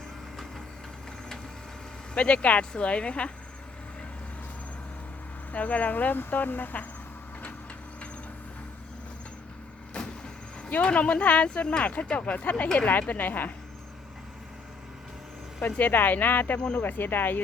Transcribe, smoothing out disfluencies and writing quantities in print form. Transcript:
บรรยากาศสวยไหมคะ เรากำลังเริ่มต้นนะคะ อยู่หนองมณฑานส่วนมากเขาเจ้าก็ท่านได้เห็นหลายเป็นไหนค่ะ เพิ่นเสียดายหน้าแต่หมู่หนูก็เสียดายอยู่